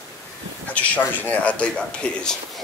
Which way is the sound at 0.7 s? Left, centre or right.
Centre.